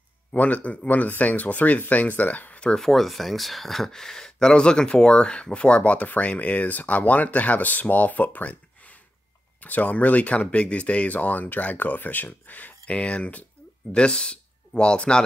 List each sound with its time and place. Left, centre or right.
0.4 s speech: left
2.8 s speech: centre